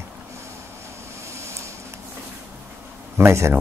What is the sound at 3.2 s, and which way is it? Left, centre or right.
Speech, right.